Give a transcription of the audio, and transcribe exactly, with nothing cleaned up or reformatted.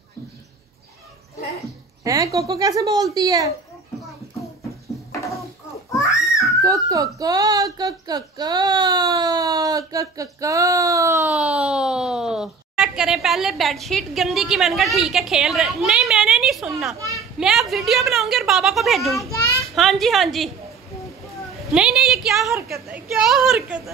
हैं कोको कैसे बोलती है? Coco को कोको को कोको को। चेक करें, पहले बेडशीट गंदी की, मैंने कहा ठीक है खेल रहे। नहीं मैंने नहीं सुनना, मैं अब वीडियो बनाऊंगी और बाबा को भेजूंगी। हाँ जी हाँ जी, नहीं नहीं ये क्या हरकत है, क्या हरकत है।